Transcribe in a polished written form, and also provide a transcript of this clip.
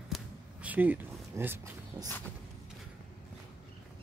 She doing this.